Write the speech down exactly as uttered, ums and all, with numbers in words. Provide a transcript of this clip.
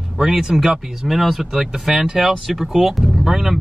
We're gonna get some guppies, minnows with like the fantail, super cool. Bringing them